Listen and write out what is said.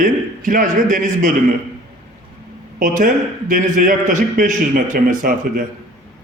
Plaj ve deniz bölümü. Otel denize yaklaşık 500 metre mesafede.